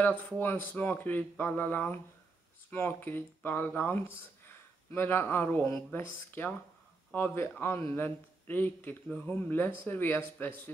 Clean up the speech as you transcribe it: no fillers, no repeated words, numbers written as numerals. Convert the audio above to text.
För att få en smakrik balans mellan arom och beska har vi använt rikligt med humle. Serveras bäst.